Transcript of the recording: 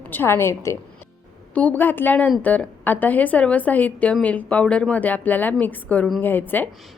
छान येते. तूप घातल्यानंतर आता हे सर्व साहित्य मिल्क पावडरमध्ये आपल्याला मिक्स करून घ्यायचं आहे.